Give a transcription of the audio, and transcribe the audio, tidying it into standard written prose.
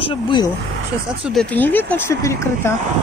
Уже был. Сейчас отсюда это не видно, все перекрыто.